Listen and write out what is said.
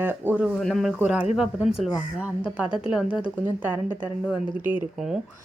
ஒரு நம்மளுக்கு ஒரு அல்வா பதம்னு சொல்லுவாங்க, அந்த பதத்தில் வந்து அது கொஞ்சம் திரண்டு திரண்டு வந்துக்கிட்டே இருக்கும்.